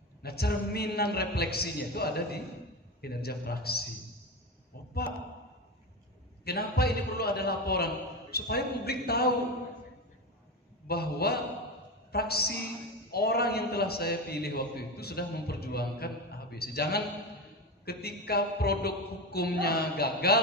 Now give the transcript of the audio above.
Nah, cerminan refleksinya itu ada di kinerja fraksi. Oh Pak, kenapa ini perlu ada laporan? Supaya publik tahu bahwa fraksi orang yang telah saya pilih waktu itu sudah memperjuangkan ABC. Jangan ketika produk hukumnya gagal.